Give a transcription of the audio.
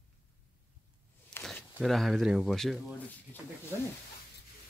मेरो आँखाभित्र हिउँ पस्यो।